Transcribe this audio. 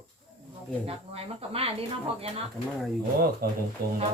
เออ หลักหน่วยมันก็มาดิเนาะพ่อแกเนาะ ก็มาอยู่ โอ้ เข้าตรงๆ แล้ว